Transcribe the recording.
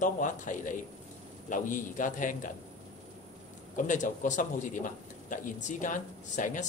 當我一提你留意而家聽緊，咁你就個心好似點啊？突然之間醒一。